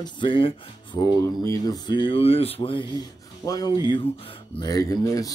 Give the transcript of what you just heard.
Fair for me to feel this way. Why are you making this?